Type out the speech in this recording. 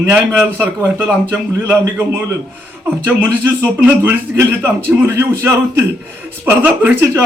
न्याय मिळाल्यासारखं वाटलं. आमच्या मुलीला आम्ही गमावलं. आमच्या मुलीची स्वप्न धुळीत गेलीत. आमची मुलगी हुशार होती. स्पर्धा परीक्षेच्या.